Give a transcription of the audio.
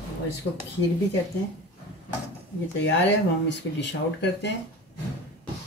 और इसको खीर भी कहते हैं। ये तैयार है, हम इसको डिश आउट करते हैं।